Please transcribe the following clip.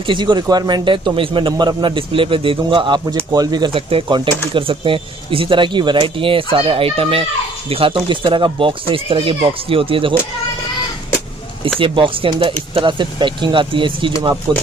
किसी को रिक्वायरमेंट है तो मैं इसमें नंबर अपना डिस्प्ले पे दे दूंगा, आप मुझे कॉल भी कर सकते हैं, कॉन्टैक्ट भी कर सकते हैं। इसी तरह की वैरायटी है, सारे आइटम है। दिखाता हूँ किस तरह का बॉक्स है, इस तरह के बॉक्स की होती है। देखो इस बॉक्स के अंदर इस तरह से पैकिंग आती है इसकी, जो मैं आपको।